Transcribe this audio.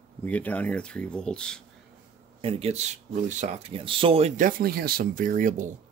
We get down here at 3 volts, and it gets really soft again. So it definitely has some variable